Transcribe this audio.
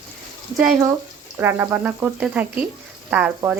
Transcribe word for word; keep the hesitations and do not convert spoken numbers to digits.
যাই হোক, রান্নাবান্না করতে থাকি। তারপরে।